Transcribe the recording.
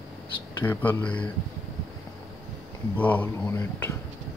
Staple a ball on it.